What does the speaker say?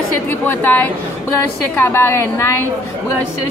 Branche Tripotay, branche Cabaret Night, branche.